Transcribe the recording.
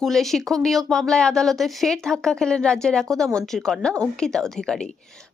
স্কুলে শিক্ষক নিয়োগ মামলায় আদালতে ফের ধাক্কা খেলেন রাজ্যের একদা মন্ত্রীর কন্যা অঙ্কিতা অধিকারী।